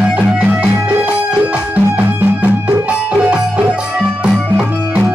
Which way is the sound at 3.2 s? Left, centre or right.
Right.